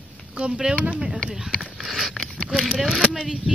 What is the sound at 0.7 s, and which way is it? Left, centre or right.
Speech, right.